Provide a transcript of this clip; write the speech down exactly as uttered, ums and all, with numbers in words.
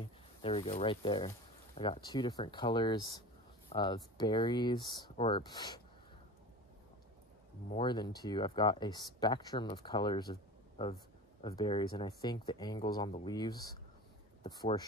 There we go, right there. I got two different colors of berries, or pff, more than two. I've got a spectrum of colors of, of, of berries, and I think the angles on the leaves, the four